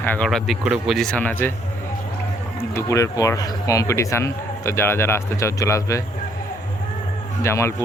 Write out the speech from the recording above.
11টার দিক করে পজিশান আছে, দুপুরের পর কম্পিটিশান। তো যারা যারা আসতে চাও চলে আসবে জামালপুর।